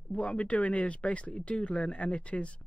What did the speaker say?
What we're doing is basically doodling, and it is